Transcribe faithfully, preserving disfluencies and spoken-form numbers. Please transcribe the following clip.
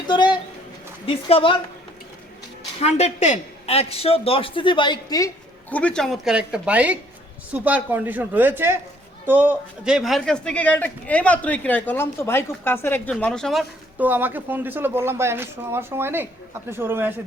ভিতরে discover hundred ten একশো দশ সিসি বাইকটি খুবই চমৎকার একটা bike, super condition রয়েছে। তো যে ভাইয়ের কাছ থেকে গাড়িটা এইমাত্রই ক্রয় করলাম, তো ভাই খুব কাছের একজন মানুষ আমার, তো আমাকে ফোন দিছিল, বললাম ভাই আমি আমার সময় নেই, আপনি শোরুমে এসে।